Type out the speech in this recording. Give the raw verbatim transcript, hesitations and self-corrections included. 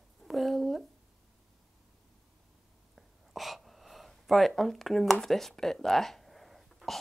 Will... Oh, right, I'm gonna move this bit there. Oh.